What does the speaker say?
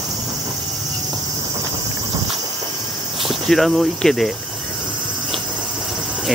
こちらの池で、